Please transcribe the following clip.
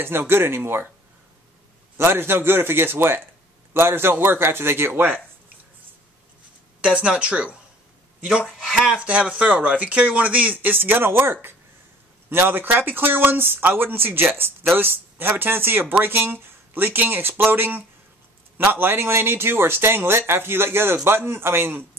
It's no good anymore. Lighter's no good if it gets wet. Lighters don't work after they get wet. That's not true. You don't have to have a ferro rod. If you carry one of these, it's gonna work. Now, the crappy clear ones, I wouldn't suggest. Those have a tendency of breaking, leaking, exploding, not lighting when they need to, or staying lit after you let go of the button. I mean,